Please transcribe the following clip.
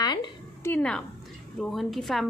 And Tina. Rohan की family.